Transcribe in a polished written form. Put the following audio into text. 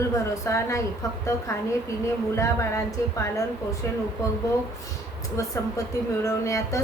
भरवसा नाही. फक्त खाणे पिणे, मुलाबाळांचे पालन पोषण, उपभोग व संपत्ती मिळवण्यातच.